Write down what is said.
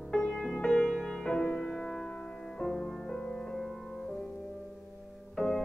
(no speech)